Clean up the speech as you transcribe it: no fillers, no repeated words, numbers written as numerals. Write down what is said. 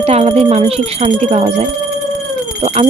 একটা আলাদাই মানসিক শান্তি পাওয়া যায়। তো আমি।